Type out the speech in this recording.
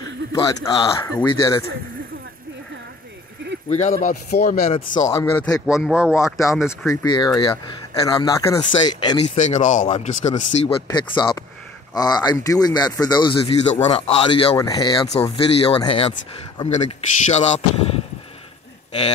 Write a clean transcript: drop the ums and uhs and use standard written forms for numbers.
But we did it. We got about 4 minutes, so I'm going to take one more walk down this creepy area, and I'm not going to say anything at all. I'm just going to see what picks up. I'm doing that for those of you that want to audio enhance or video enhance. I'm going to shut up.